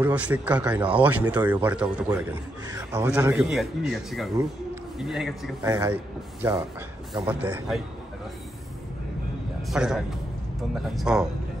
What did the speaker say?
俺はステッカー界の泡姫と呼ばれた男やけどね。泡だらけ。意味が違う。うん？意味合いが違う。はいはい。じゃあ頑張って。はい。ありがとうございます。晴れた。どんな感じか。うん。